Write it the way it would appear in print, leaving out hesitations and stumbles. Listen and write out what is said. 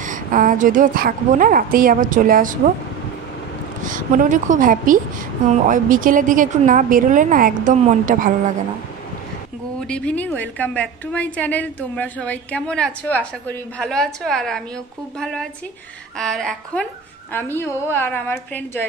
যদিও থাকবো না, রাতেই আবার চলে আসবো। মোটামুটি খুব হ্যাপি। বিকেলের দিকে একটু না বেরোলে না একদম মনটা ভালো লাগে না। Good evening, welcome back to my channel. তোমরা সবাই কেমন আছো? আশা করি ভালো আছো, আর আমিও খুব ভালো আছি। আর এখন আমি ও আর আমার ফ্রেন্ড জয়।